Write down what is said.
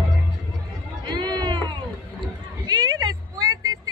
Y después de este